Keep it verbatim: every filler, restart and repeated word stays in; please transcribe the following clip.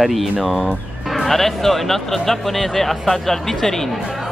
Carino. Adesso il nostro giapponese assaggia il bicerin.